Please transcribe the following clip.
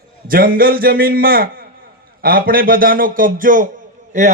જંગલ જમીનમાં આપણે બધાનો કબજો એ.